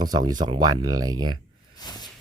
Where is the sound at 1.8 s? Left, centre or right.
Centre.